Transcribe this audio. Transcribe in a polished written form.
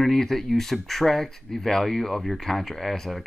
Underneath it, you subtract the value of your contra asset.